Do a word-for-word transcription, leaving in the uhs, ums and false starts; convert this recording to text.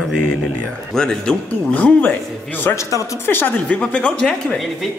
Vê ele ali, ó. Mano, ele deu um pulão, velho. Sorte que tava tudo fechado. Ele veio pra pegar o Jack, velho. Ele veio.